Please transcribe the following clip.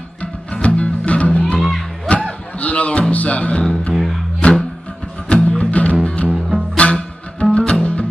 There's another one from Sad Man.